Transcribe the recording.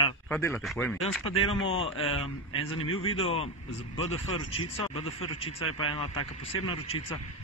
Kaj delate, povej mi? Danes pa delamo en zanimiv video z BDF ročico. BDF ročica je pa ena taka posebna ročica.